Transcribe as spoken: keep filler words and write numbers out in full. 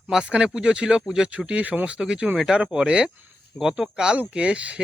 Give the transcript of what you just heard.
মাঝখানে পুজো ছিল, পুজোর ছুটি সমস্ত কিছু মেটার পরে গতকালকে।